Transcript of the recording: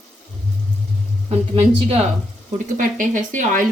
మనకి మంచిగా ఉడికి పట్టేసేసి ఆయిల్.